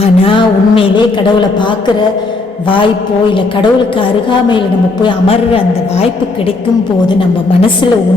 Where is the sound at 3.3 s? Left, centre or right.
Left.